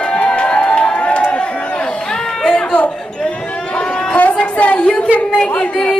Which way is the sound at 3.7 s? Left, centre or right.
Left.